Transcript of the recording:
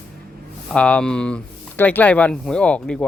ใกล้ๆวันหวยออกดีกว่า